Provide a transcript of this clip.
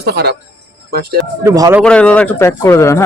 খারাপ। একটু ভালো করে দাদা একটু প্যাক করে দেবেন, হ্যাঁ।